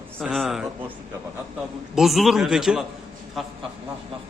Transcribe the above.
Ses yapar, boşluk yapar. Hatta bu Bozulur mu peki? Falan tak tak lak lak.